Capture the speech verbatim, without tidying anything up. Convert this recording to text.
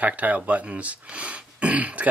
Tactile buttons. It's got